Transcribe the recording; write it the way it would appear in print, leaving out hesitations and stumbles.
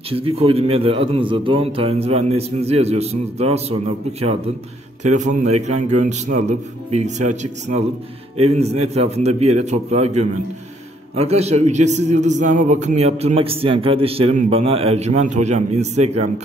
Çizgi koyduğum yerde adınızı, doğum tarihinizi ve anne isminizi yazıyorsunuz. Daha sonra bu kağıdın telefonla ekran görüntüsünü alıp, bilgisayar çıktısını alıp evinizin etrafında bir yere toprağa gömün. Arkadaşlar, ücretsiz yıldızname bakımı yaptırmak isteyen kardeşlerim bana Ercüment Hocam Instagram